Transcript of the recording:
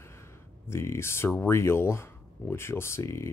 The Surreal, which you'll see